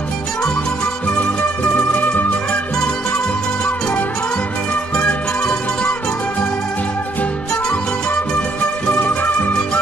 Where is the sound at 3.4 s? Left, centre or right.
Centre.